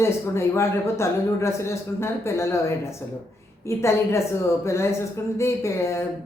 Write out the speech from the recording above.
వేసుకుంటున్నారు. ఇవాళ రేపు తల్లులు డ్రెస్సులు వేసుకుంటున్నారు, పిల్లలు అవే డ్రెస్సులు. ఈ తల్లి డ్రెస్సు పిల్లలు వేసేసుకుంటుంది.